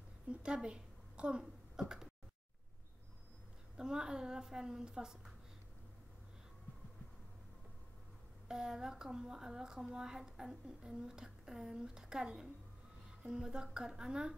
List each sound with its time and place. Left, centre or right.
0.3 s a woman's voice: centre
3.7 s a woman's voice: centre
8.5 s a woman's voice: centre